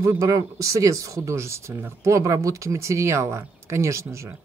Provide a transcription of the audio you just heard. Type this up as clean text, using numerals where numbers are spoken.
Выбора средств художественных по обработке материала, конечно же.